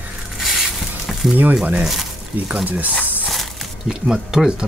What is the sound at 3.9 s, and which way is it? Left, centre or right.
Speech, centre.